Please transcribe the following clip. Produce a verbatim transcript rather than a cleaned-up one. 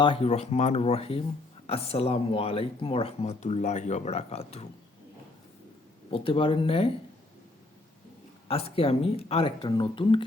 রহমান রহিম। আসসালামু আলাইকুম রহমতুল্লাহি বারাকাতুহু। প্রতিবারের ন্যায় আজকে আমি আর একটা নতুন।